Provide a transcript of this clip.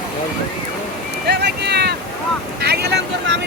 গেলাম তোর মামি।